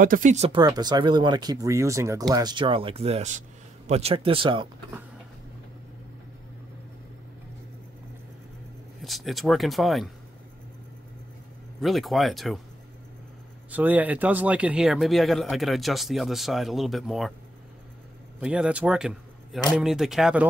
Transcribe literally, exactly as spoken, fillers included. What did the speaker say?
It defeats the purpose. I really want to keep reusing a glass jar like this. But check this out. It's, it's working fine. Really quiet too. So yeah, it does like it here. Maybe I gotta, I gotta adjust the other side a little bit more. But yeah, that's working. You don't even need to cap it.